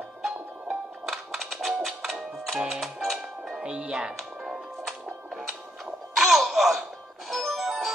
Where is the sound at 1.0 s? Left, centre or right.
Centre.